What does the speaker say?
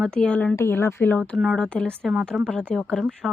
తీయాలంటే ఎలా ఫీల్ అవుతున్నాడో తెలిస్తే మాత్రం ప్రతి ఒక్కరూ షాక్.